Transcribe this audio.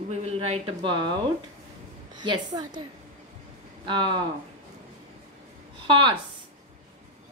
We will write about, yes, Brother. Horse.